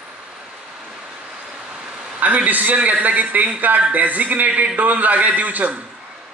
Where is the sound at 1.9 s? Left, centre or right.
Centre.